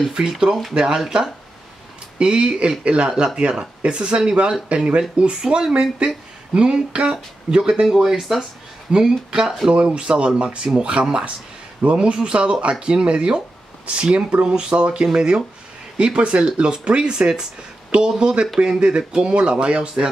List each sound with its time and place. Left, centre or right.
0.1 s speech: centre
2.1 s speech: right
7.8 s speech: centre
8.9 s a man's voice: right
12.1 s speech: right